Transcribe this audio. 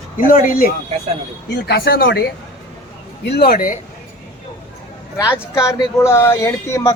ಇಲ್ಲಿ ನೋಡಿ, ಇಲ್ಲಿ. ಕಸ ನೋಡಿ. ಇಲ್ಲಿ ಕಸ ನೋಡಿ, ಇಲ್ಲಿ ನೋಡಿ. ರಾಜಕಾರಣಿಗಳ ಹೆಂಡತಿ.